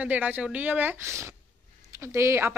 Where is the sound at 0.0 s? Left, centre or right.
Right.